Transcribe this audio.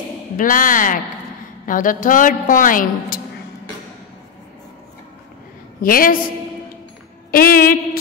Black. Now the third point. Yes, it.